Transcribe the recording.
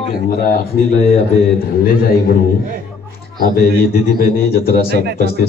हमरा अखनी लै अबे धल्ले जाई बडु। अबे यी दिदी बहिनी जतरा सब उपस्थित।